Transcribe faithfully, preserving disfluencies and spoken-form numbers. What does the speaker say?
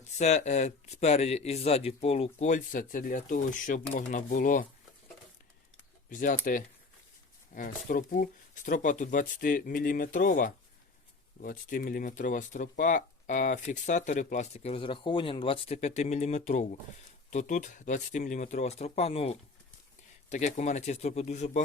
Це е, спереді і ззаді полукольця. Це для того, щоб можна було взяти е, стропу. Стропа тут двадцятиміліметрова. двадцятиміліметрова стропа, а фіксатори пластики розраховані на двадцятип'ятиміліметрову. То тут двадцятиміліметрова стропа, ну, так як у мене ці стропи дуже багато.